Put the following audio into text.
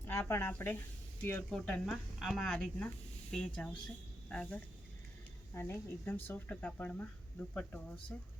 આ પણ આપણે પ્યોર કોટનમાં, આમાં આ રીતના પેચ આવશે આગળ અને એકદમ સોફ્ટ કાપડમાં દુપટ્ટો આવશે.